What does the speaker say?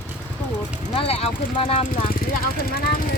ตูดนั่นแหละเอาขึ้นมานำนะ อยากเอาขึ้นมานำ